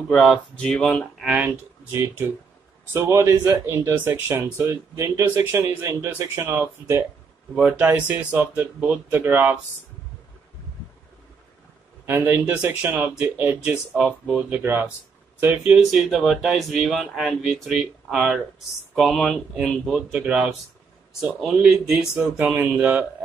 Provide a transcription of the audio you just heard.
Graph G1 and G2. So what is the intersection? So the intersection is the intersection of the vertices of both the graphs and the intersection of the edges of both the graphs. So if you see, the vertices V1 and V3 are common in both the graphs, so only these will come in the